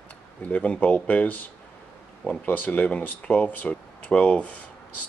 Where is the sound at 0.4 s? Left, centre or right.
Left.